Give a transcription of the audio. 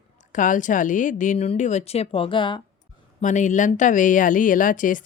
కాల్చాలి. దీని నుండి వచ్చే పొగ మన ఇల్లంతా వేయాలి. ఇలా చేస్తే.